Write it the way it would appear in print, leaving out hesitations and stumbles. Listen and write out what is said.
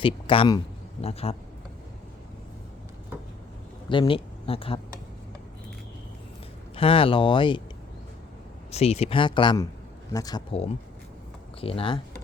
10 กรัมนะครับ เล่มนี้นะครับ 545 กรัมนะครับผม โอเคนะ